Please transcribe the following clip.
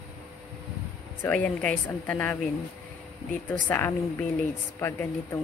So ayan guys, ang tanawin dito sa aming village pag ganitong